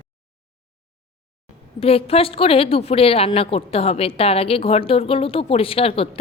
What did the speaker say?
Breakfast করে দুপুরে রান্না করতে হবে, তার আগে ঘরদোরগুলো তো পরিষ্কার করতে।